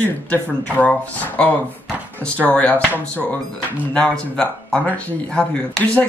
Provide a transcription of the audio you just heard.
Different drafts of a story. I have some sort of narrative that I'm actually happy with. You just take